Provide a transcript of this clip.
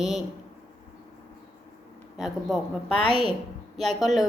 ยายก็บอกมาไป ยายก็เลย